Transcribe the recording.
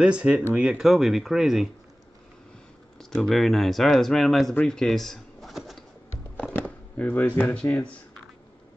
This hit and we get Kobe, it'd be crazy. Still very nice. All right, let's randomize the briefcase. Everybody's got a chance.